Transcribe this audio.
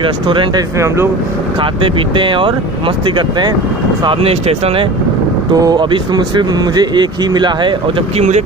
Restaurant है जिसमें हम लोग खाते पीते हैं और मस्ती करते हैं। सामने स्टेशन है। तो अभी सिर्फ मुझे एक ही मिला है, और जबकि मुझे।